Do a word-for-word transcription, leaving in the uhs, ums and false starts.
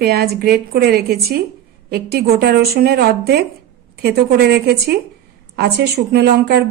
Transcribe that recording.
পেঁয়াজ গ্রেট করে রেখেছি, একটি গোটা রসুনের অর্ধেক থেতো করে রেখেছি, আছে শুকনো লঙ্কার।